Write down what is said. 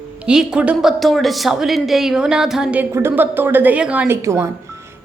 ഈ കുടുംബത്തോട്, ശൗലിന്റെയും യോനാഥാന്റെയും കുടുംബത്തോട് ദയ കാണിക്കുവാൻ.